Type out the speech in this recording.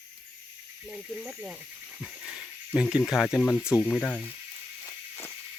แมงกินหมดแล้ว แมงกินขาจนมันสูงไม่ได้